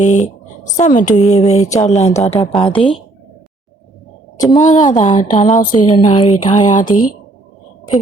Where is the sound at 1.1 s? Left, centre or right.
Left.